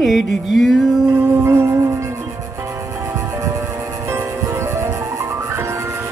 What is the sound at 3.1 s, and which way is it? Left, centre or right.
Music, right.